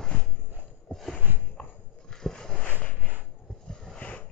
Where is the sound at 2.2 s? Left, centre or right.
Centre.